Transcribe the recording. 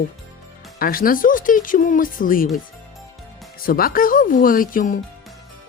Аж назустріч йому мисливець. Собака й говорить йому.